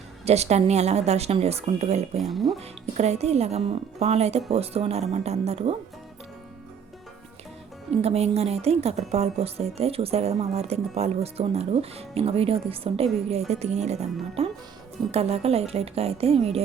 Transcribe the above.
Just అన్నీ అలాగ దర్శనం చేసుకుంటూ వెళ్ళిపోయాము. ఇక్కడైతే ఇలాగ పాలు అయితే పోస్తూ ఉన్నారన్నమాట అందరూ. ఇంకా మేము అయితే ఇంకా అక్కడ పాలు పోస్తూ అయితే చూసారు కదా, మా వారితో ఇంకా పాలు పోస్తూ ఉన్నారు. ఇంకా వీడియో తీస్తుంటే వీడియో అయితే తీయలేదన్నమాట. ఇంకా అలాగా లైట్ లైట్గా అయితే వీడియో.